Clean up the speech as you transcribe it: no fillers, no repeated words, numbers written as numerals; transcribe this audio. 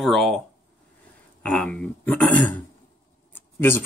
Overall, this is